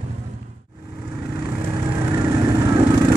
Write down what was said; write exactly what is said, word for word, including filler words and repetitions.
(no speech)